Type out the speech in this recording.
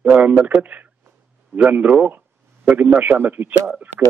በመመልከት ዘንድሮ በግማሽ ዓመት ብቻ እስከ